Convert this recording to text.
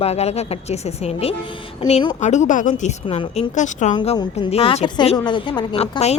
భాగాలుగా కట్ చేసేసేయండి. నేను అడుగు భాగం తీసుకున్నాను, ఇంకా స్ట్రాంగ్గా ఉంటుంది అని చెప్పి. సైడ్ ఉన్నదైతే మనకి ఇంకా పైన.